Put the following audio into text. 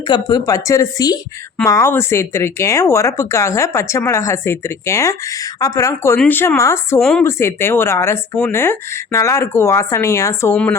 Cup பச்சரிசி மாவு சேர்த்துருக்கேன். உரப்புக்காக பச்சை மிளகாய் சேர்த்துருக்கேன். அப்புறம் கொஞ்சமாக சோம்பு சேர்த்தேன், ஒரு அரை ஸ்பூனு. நல்லாயிருக்கும் வாசனையாக சோம்பு.